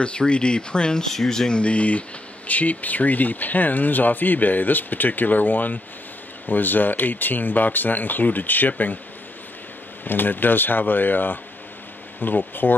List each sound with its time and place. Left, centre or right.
0.0 s speech: left
1.5 s speech: left
10.0 s speech: left